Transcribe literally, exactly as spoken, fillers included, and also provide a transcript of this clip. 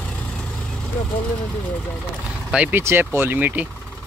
भाई पीछे पोली मिट्टी।